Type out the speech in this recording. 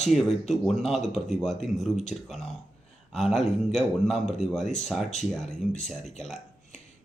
வைத்து ஒன்றாவது பிரதிவாதி நிரூபிச்சிருக்கணும். ஆனால் இங்கே ஒன்றாம் பிரதிவாதி சாட்சி யாரையும் விசாரிக்கலை.